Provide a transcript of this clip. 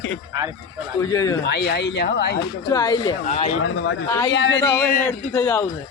આઈ આઈ લે હો આઈ. જો આઈ લે. આઈ. આઈ છે તો હવે હેડતું થઈ જાવ છે.